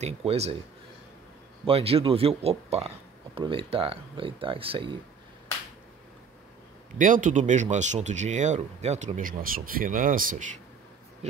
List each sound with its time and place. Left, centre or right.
0.0 s speech: right
1.7 s speech: right
7.0 s speech: right